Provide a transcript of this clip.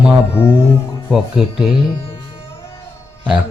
বুক পকেটে।